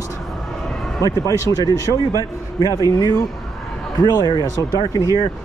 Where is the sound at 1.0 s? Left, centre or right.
Left.